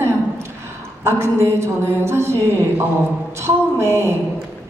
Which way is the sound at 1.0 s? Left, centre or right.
Right.